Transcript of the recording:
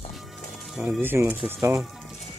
Grandísimas que estaban.